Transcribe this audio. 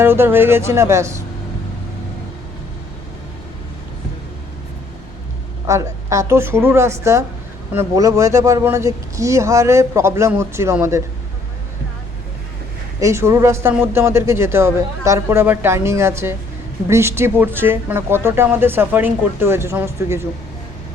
উধার হয়ে গেছি না, ব্যাস। আর এত সরু রাস্তা, মানে বলে বোঝাতে পারবো না যে কী হারে প্রবলেম হচ্ছিলো আমাদের। এই সরু রাস্তার মধ্যে আমাদেরকে যেতে হবে, তারপর আবার টার্নিং আছে, বৃষ্টি পড়ছে, মানে কতটা আমাদের সাফারিং করতে হয়েছে সমস্ত কিছু।